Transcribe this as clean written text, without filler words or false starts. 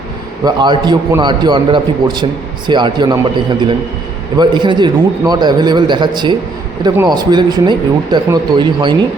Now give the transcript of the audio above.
এবার আরটিও, কোন RTO under আপনি পড়ছেন সেই আরটিও নাম্বারটা এখানে দিলেন। এবার এখানে যে root not available দেখাচ্ছে, এটা কোনো অসুবিধা কিছু নেই, রুটটা এখনও তৈরি হয়নি।